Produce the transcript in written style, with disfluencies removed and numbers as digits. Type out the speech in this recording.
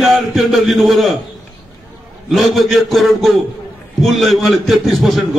tender लिनुभयो र लगभग 1 करोडको पुललाई उहाँले 33%